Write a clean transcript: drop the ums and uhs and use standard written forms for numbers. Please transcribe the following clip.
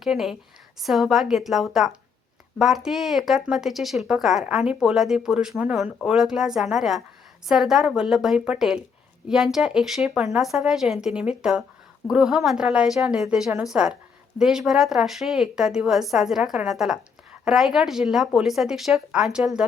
संख्येने सहभाग घेतला होता. भारतीय एकात्मतेचे शिल्पकार आणि पोलादी पुरुष म्हणून ओळखल्या जाणाऱ्या सरदार वल्लभभाई पटेल यांच्या 150व्या जयंतीनिमित्त गृह मंत्रालयाच्या निर्देशानुसार देशभरात राष्ट्रीय एकता दिवस साजरा करण्यात आला. रायगड जिल्हा पोलीस अधीक्षक आंचल.